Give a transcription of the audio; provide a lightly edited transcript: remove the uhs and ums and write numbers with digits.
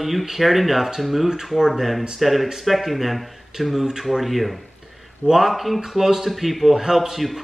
You cared enough to move toward them instead of expecting them to move toward you. Walking close to people helps you.